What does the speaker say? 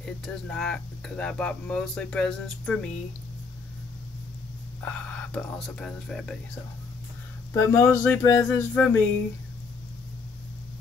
It does not, because I bought mostly presents for me. But also presents for everybody, so. But mostly presents for me.